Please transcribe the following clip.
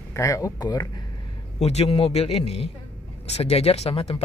Kayak ukur ujung mobil ini sejajar sama tempat.